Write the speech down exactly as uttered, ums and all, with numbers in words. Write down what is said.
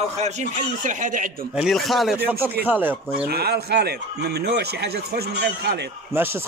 خارجين بحال المسرح هذا عندهم. يعني الخليط فقط، الخليط يعني. آه الخليط ممنوع شي حاجة تخرج من غير الخليط. ماشي.